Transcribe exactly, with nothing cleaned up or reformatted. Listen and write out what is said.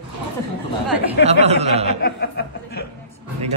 パートナー。あ、パートナー。